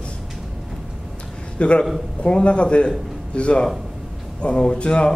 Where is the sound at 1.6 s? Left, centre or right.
Left.